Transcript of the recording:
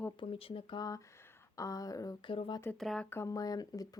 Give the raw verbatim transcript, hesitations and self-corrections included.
Помічника, керувати треками.